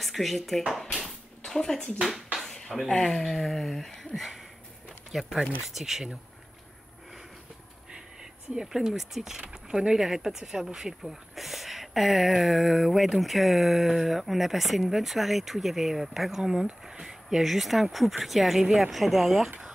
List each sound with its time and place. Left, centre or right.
0.0 s speech: centre
0.7 s dishes: centre
1.4 s speech: centre
2.4 s a sound: centre
2.9 s speech: left
3.2 s speech: centre
7.9 s speech: centre